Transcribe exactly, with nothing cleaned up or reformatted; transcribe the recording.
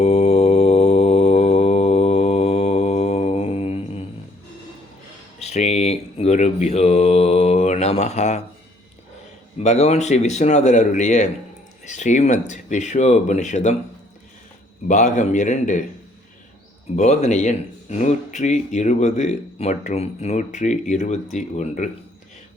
ஸ்ரீ குருப்யோ நமஹ. பகவான் ஸ்ரீ விஸ்வநாதர் அருளிய ஸ்ரீமத் விஸ்வோபனிஷதம் பாகம் இரண்டு, போதனை எண் நூற்றி இருபது மற்றும் நூற்றி இருபத்தி ஒன்று.